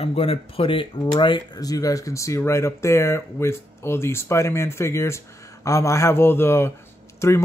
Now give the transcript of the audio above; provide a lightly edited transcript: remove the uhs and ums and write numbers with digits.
I'm going to put it right, as you guys can see, right up there with all the Spider-Man figures. I have all the three.